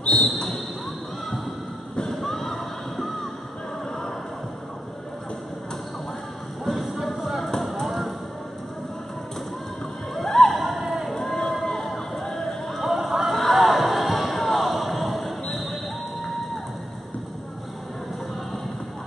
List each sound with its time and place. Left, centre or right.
0.0 s basketball bounce: left
2.0 s music: left
2.3 s music: centre
6.6 s music: centre
7.8 s basketball bounce: centre
10.2 s music: centre
10.6 s a sound: centre
11.6 s a sound: centre
12.4 s run: centre
12.8 s run: centre
13.4 s basketball bounce: centre